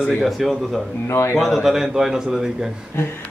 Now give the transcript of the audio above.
Dedicación, tú sabes. ¿Cuánto No hay nada. talento hay no se dedican?